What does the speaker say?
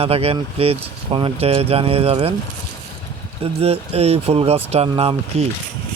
থাকেন প্লিজ কমেন্টে জানিয়ে যাবেন যে এই ফুল গাছটার নাম কি।